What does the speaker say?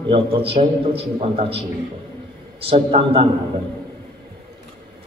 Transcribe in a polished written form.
855, 79.